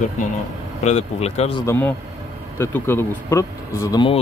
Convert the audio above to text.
Дръпна напреде повлекач, за да мога те тук да го спрат, за да мога.